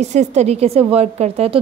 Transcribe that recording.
इस तरीके से वर्क करता है। तो।